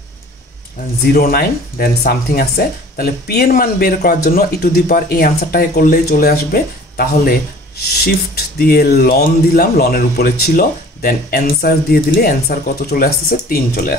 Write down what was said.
09 দেন something আছে। তাহলে P এর মান বের করার জন্য ই টু the পাওয়ার এই অ্যান্সারটাকে করলেই চলে আসবে। তাহলে শিফট দিয়ে লন দিলাম, লনের উপরে ছিল, দেন অ্যান্সার দিয়ে দিলে অ্যান্সার কত চলে আসতেছে? 3 চলে।